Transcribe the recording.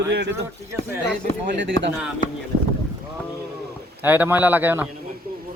ঠিক আছে। মোবাইলের দিকে দাও। না, আমি নিয়ে এনেছিলাম। হ্যাঁ, এটা ময়লা লাগাইও না।